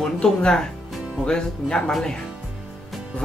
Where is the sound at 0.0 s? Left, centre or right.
Centre.